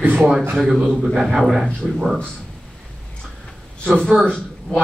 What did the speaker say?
Before I tell you a little bit about how it actually works. So first, why